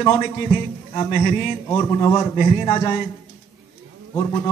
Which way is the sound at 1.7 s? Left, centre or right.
Centre.